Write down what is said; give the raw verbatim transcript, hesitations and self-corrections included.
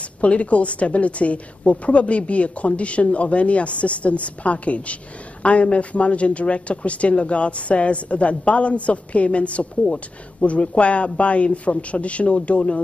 Political stability will probably be a condition of any assistance package. I M F Managing Director Christine Lagarde says that balance of payment support would require buying from traditional donors.